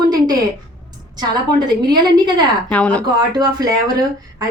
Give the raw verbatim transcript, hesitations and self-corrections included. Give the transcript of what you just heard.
తింటే చాలా బాగుంటది. మిరియాలన్నీ కదా, అవును. ఆ ఘాటు, ఆ ఫ్లేవర్.